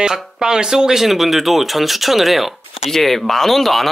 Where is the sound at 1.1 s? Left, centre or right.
Centre.